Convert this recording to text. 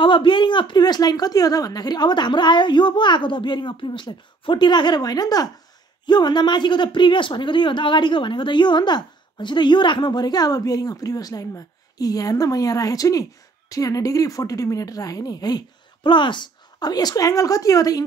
अब bearing of previous line कति हो त भन्दाखेरि अब त हाम्रो आयो, यो पो आएको त bearing of previous line 40 राखेर भएन नि त। योभन्दा माथिको त प्रिभियस भनेको त योभन्दा अगाडिको भनेको त यो हो नि त। भनेपछि त यो राख्नु पऱ्यो क्या अब bearing of previous लाइनमा। यी यहाँ त म यहाँ राखेको छु नि, 300 degree 42 minute राखेँ नि है। प्लस अब यसको एङ्गल कति हो त?